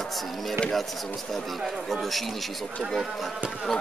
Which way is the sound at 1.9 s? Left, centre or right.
Centre.